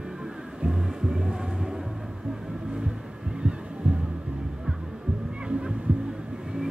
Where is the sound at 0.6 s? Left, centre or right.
Centre.